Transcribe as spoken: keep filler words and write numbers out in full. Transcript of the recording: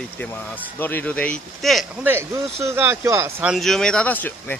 行ってます。ドリルで行って、ほんで偶数が今日はさんじゅうメーターダッシュね。